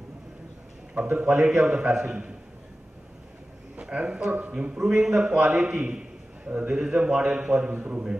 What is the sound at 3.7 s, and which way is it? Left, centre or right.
A man's voice, right.